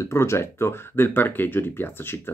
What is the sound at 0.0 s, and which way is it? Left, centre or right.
Speech, left.